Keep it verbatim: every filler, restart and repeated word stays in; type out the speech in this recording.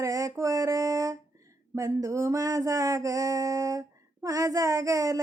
क्वर बंधू माझा ग, माझा ग.